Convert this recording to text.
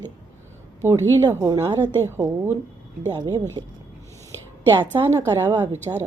पुढील होणार ते होऊन द्यावे भले, त्याचा न करावा विचार.